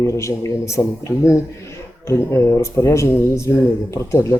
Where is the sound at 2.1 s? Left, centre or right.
Left.